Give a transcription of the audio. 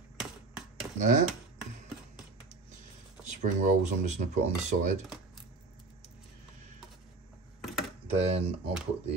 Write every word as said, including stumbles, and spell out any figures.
There. Spring rolls I'm just gonna put on the side. Then I'll put the